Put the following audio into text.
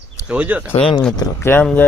જોજો તમે. જોયું ને મિત્રો, કેમ જાય.